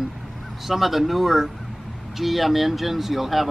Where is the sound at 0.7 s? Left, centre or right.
Centre.